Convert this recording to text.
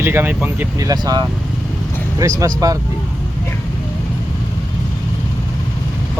Bili kami pang gift nila sa Christmas party.